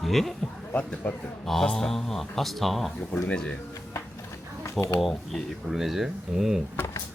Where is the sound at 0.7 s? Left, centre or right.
Centre.